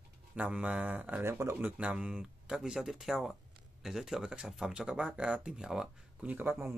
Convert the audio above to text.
Để em có động lực làm các video tiếp theo ạ, để giới thiệu về các sản phẩm cho các bác tìm hiểu ạ, cũng như các bác mong.